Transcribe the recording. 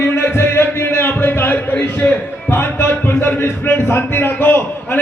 નિર્ણય છે એ નિર્ણય આપણે જાહેર કરી છે. 5, 10, 15, 20 મિનિટ શાંતિ રાખો અને.